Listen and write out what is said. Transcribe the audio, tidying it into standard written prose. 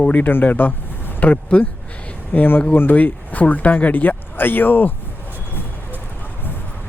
ഓടിയിട്ടുണ്ട് കേട്ടോ ട്രിപ്പ്. ഇനി നമുക്ക് കൊണ്ടുപോയി ഫുൾ ടാങ്ക് അടിക്കാം. അയ്യോ.